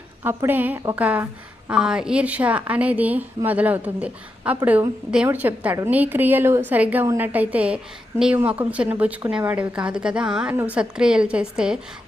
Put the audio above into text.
అప్పుడే ఒక ఈర్ష అనేది మొదలవుతుంది. అప్పుడు దేవుడు చెప్తాడు, నీ క్రియలు సరిగ్గా ఉన్నట్టయితే నీవు ముఖం చిన్నబుచ్చుకునేవాడివి కాదు కదా, నువ్వు సత్క్రియలు చేస్తే.